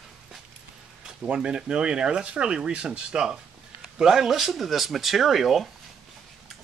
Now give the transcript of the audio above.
The 1 Minute Millionaire, that's fairly recent stuff. But I listened to this material.